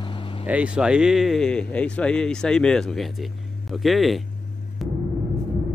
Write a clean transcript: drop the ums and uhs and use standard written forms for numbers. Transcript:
É isso aí, é isso aí, é isso aí mesmo, gente. Ok?